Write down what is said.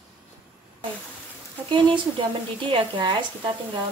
Oke, ini sudah mendidih ya guys. Kita tinggal